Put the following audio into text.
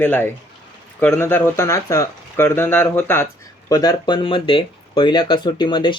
आहे. कर्णधार होताच पदार्पणमध्ये पहिल्या कसोटीमध्ये.